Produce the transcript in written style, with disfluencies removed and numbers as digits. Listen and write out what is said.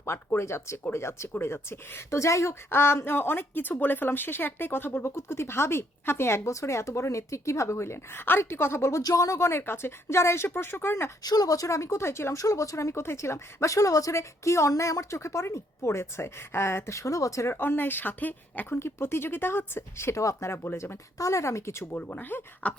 পাট করে যাচ্ছে, করে যাচ্ছে, করে যাচ্ছে। তো যাই হোক, অনেক কিছু বলে ফেলাম, শেষে একটাই কথা বলবো, কুতকুতি ভাবি আপনি এক বছরে এত বড় নেত্রী কিভাবে হইলেন? আরেকটি কথা বলবো জনগণের কাছে, যারা এসে প্রশ্ন করেন না 16 বছর আমি কোথায় ছিলাম, 16 বছর আমি কোথায় ছিলাম, বা 16 বছরে কি অন্যায় আমার চোখে পড়েনি? পড়েছে। তো 16 বছরের অন্যায়ের সাথে এখন কি প্রতিযোগিতা হচ্ছে সেটাও আপনারা বলে যাবেন, তাহলে আর আমি কিছু বলবো না। হ্যাঁ।